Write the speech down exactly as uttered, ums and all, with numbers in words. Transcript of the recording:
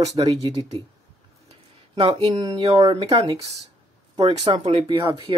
The rigidity. Now, in your mechanics, for example, if you have here